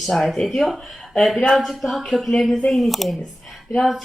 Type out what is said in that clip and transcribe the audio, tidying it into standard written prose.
İşaret ediyor. Birazcık daha köklerinize ineceğiniz, birazcık